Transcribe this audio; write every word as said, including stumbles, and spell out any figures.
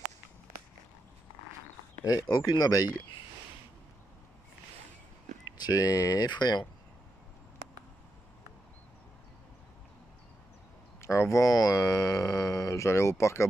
Et aucune abeille. C'est effrayant. Avant, euh, j'allais au parc à